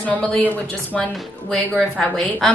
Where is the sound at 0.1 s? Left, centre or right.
Left.